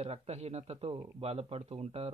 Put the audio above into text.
రక్తహీనతతో బాధపడుతూ ఉంటారు.